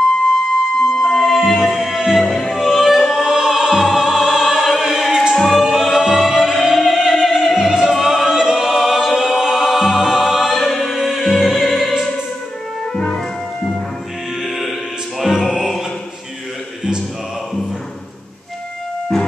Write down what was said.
We give you light to the hills and the valleys. Here is my home, here is love.